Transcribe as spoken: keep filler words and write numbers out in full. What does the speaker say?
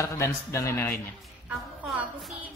Dan dan lain-lainnya. Aku kalau aku sih.